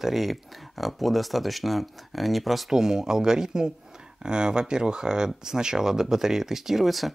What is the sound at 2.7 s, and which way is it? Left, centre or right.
Speech, centre.